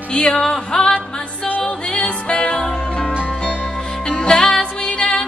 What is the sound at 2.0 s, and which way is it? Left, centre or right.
Music, left.